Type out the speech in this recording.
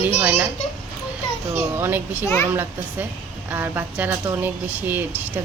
হয় না, তো অনেক বেশি গরম লাগতেছে। আর বাচ্চারা তো অনেক বেশি ডিস্টার্ব।